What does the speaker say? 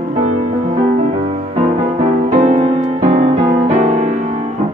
(no speech)